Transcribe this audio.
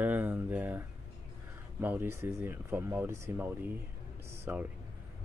Miranda, Maurício e Mauri, sorry.